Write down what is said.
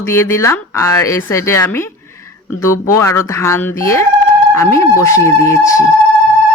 দিয়ে দিলাম। আর এই সাইডে আমি দুব্বো আরও ধান দিয়ে আমি বসিয়ে দিয়েছি।